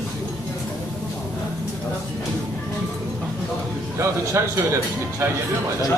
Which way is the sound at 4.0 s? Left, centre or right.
Right.